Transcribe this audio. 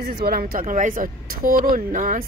This is what I'm talking about. It's a total non.